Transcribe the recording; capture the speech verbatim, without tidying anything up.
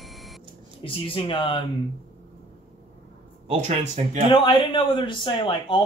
Is using, um... Ultra Instinct, yeah. You know, I didn't know whether to say, like, all